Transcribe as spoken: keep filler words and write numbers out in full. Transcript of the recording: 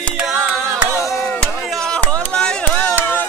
होलिया होलै हो।